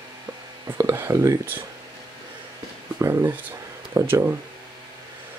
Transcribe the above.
I've got the Halut Manlift by Joel.